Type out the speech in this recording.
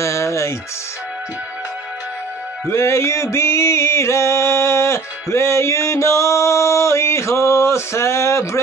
Where you be there, where you know it holds a.